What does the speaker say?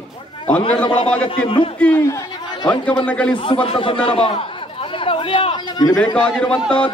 ಅಂಗಣದ ಒಳಭಾಗಕ್ಕೆ ನುಗ್ಗಿ ಅಂಕವನ್ನು ಗಳಿಸುವಂತ ಸಂದರ್ಭ ಇಲ್ಲಿ ಬೇಕಾಗಿರುವಂತಹ.